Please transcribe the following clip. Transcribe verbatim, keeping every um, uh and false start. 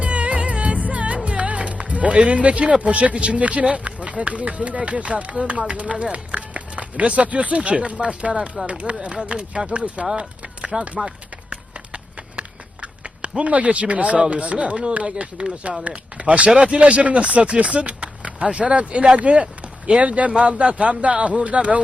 O elindeki ne? Poşet içindeki ne? Poşetin içindeki sattığım malzemeler. E ne satıyorsun ki? Kadın baş taraklarıdır. Efendim çakı bıçağı, çakmak. Bununla geçimini sağlıyorsun Evet efendim, ha? Bununla geçimimi sağlıyor. Haşerat ilacını nasıl satıyorsun? Haşerat ilacı evde, malda, tamda, ahurda ve